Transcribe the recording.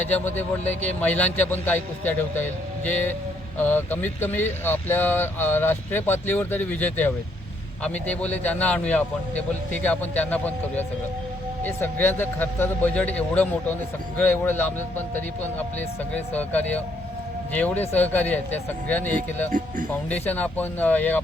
त्याच्यामध्ये बोलले की महिलांच्या पण काही कुस्त्या ठेवता येईल, जे कमीत कमी आपल्या राष्ट्रीय पातळीवर तरी विजेते हवेत. आम्ही ते बोलले त्यांना आणूया आपण, ते बोलले ठीक आहे, आपण त्यांना पण करूया सगळं. हे सगळ्यांचं खर्चाचं बजेट एवढं मोठं आणि सगळं एवढं लांबलं, पण तरी पण आपले सगळे सहकार्य, जेवढे सहकार्य आहेत त्या सगळ्यांनी हे केलं. फाउंडेशन आपण हे.